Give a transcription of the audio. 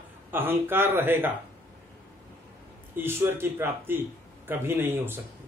अहंकार रहेगा, ईश्वर की प्राप्ति कभी नहीं हो सकती।